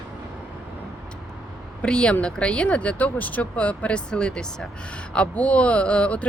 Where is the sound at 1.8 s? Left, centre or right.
Centre.